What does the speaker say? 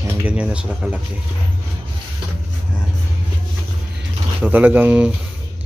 Ayan, ganyan na sila kalaki. Ayan. So talagang